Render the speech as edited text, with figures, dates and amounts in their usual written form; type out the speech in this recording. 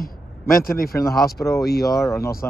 Mentally, if you're in the hospital, ER, or no.